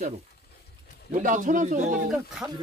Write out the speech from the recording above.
진짜로. 나 천안 쏘거든요.